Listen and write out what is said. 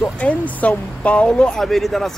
Em São Paulo, Avenida.